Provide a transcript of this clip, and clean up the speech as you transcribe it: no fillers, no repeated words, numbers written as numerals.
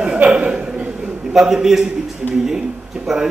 Η πάπια πήγε στην πηγή και παραλίγο.